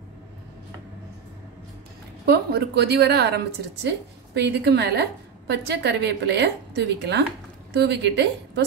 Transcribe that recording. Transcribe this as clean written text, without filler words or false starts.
இப்போ ஒரு கொதி வர ஆரம்பிச்சிருச்சு. இப்போ இதுக்கு மேலே பச்சை கருவேப்பிலையை தூவிக்கலாம். தூவிக்கிட்டு இப்போ